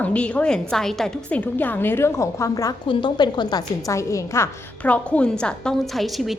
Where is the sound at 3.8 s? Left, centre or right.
Left.